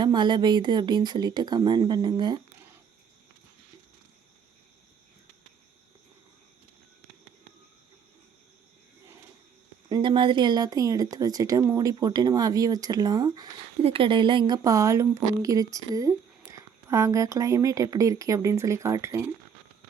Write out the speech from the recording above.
மழை பெய்யுது அப்படின்னு சொல்லிட்டு கமெண்ட் பண்ணுங்கள். இந்த மாதிரி எல்லாத்தையும் எடுத்து வச்சுட்டு மூடி போட்டு நம்ம அவிய வச்சிடலாம். இதுக்கிடையில் இங்கே பாலும் பொங்கிருச்சு. வாங்க கிளைமேட் எப்படி இருக்குது அப்படின்னு சொல்லி காட்டுறேன்.